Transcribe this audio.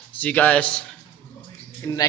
See you guys in the next.